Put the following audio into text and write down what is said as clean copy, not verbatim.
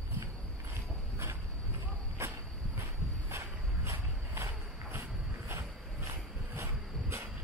(no speech)